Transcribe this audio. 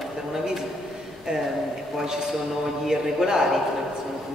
Per una visita. E poi ci sono gli irregolari, sono.